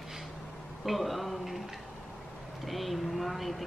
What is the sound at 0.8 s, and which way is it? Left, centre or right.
Speech, centre.